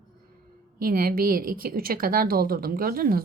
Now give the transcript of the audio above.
Yine 1, 2, 3'e kadar doldurdum. Gördünüz mü?